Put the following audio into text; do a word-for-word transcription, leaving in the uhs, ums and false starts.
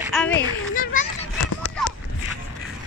A ver. Nos vamos a Mundo.